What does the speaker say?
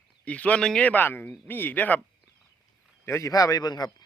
อีกส่วนหนึ่งอยู่ในบ้านมีอีกเด้อครับ เดี๋ยวสิพาไปเบิ่งครับ